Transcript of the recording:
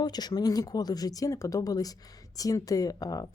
Що мені ніколи в житті не подобались тінти.